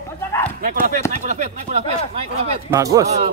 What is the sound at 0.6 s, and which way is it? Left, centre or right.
A man's voice, right.